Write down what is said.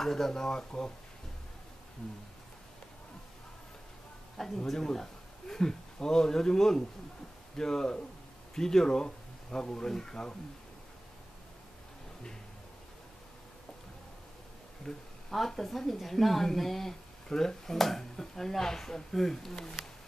여자 나왔고. 사진 요즘은 찍으려고. 요즘은 저 비디오로 하고 그러니까. 그래? 아따, 사진 잘 나왔네. 그래? 잘 나왔어. 응. 응.